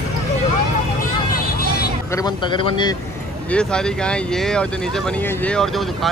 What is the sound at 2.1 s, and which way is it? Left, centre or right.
Speech, centre.